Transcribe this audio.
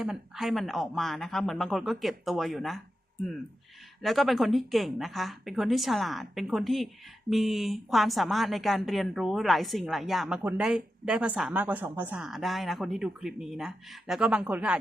ให้มันออกมานะคะ เหมือนบางคนก็เก็บตัวอยู่นะ แล้วก็เป็นคนที่เก่งนะคะ เป็นคนที่ฉลาด เป็นคนที่มีความสามารถในการเรียนรู้หลายสิ่งหลายอย่าง บางคนได้ภาษามากกว่าสองภาษาได้นะ คนที่ดูคลิปนี้นะ แล้วก็บางคนก็อาจ